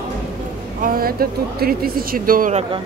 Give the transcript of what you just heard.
А это тут 3000 дорого.